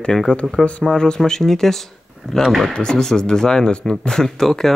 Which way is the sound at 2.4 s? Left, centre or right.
Centre.